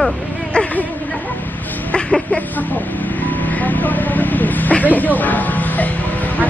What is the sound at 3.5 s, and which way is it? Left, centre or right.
Speech, left.